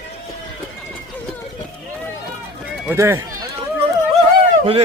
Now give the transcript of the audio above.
화이팅! 화이팅!